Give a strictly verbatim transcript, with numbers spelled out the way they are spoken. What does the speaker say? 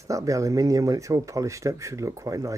That'll be aluminium. When it's all polished up, should look quite nice.